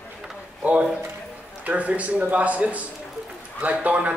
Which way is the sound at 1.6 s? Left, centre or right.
Right.